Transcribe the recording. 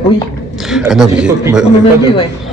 Oui. Ah non, mais À mon avis, ouais.